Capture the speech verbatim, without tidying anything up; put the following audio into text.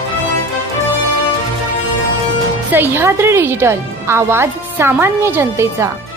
Sahyadri digital, आवाज सामान्य जनतेचा.